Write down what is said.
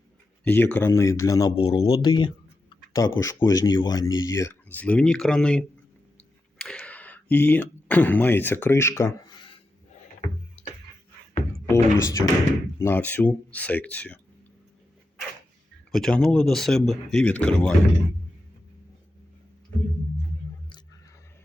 Є крани для набору води. Також в кожній ванні є зливні крани. І мається кришка повністю на всю секцію. Потягнули до себе і відкриваємо.